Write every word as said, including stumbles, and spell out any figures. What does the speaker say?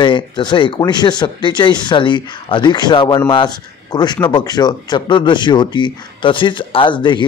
जसं एकोणीसशे सत्तेचाळीस साली अधिक श्रावण मास कृष्ण पक्ष चतुर्दशी होती, तशीच आज देखील.